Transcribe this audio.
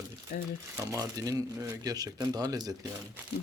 Evet. Ama Mardin'in gerçekten daha lezzetli yani.